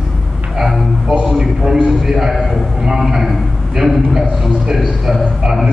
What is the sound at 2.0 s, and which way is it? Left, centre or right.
A man's voice, centre.